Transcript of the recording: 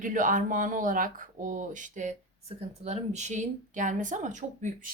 Ödülü, armağanı olarak o işte sıkıntıların bir şeyin gelmesi ama çok büyük bir